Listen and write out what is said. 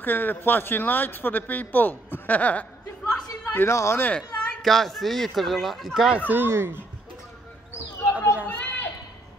Looking at the flashing lights for the people. The flashing lights. You're not on it. Can't see you because you can't see you.